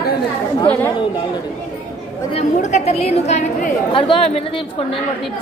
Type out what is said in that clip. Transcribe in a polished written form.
మూడు కత్తర్లు నువ్వు. అడుగో మిన్న తీర్చుకోండి, నేను కూడా.